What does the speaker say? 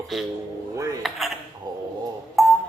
โอ้โห โอ้โห